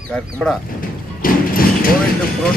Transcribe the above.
కార్యక్రమం కూడా కోవిడ్.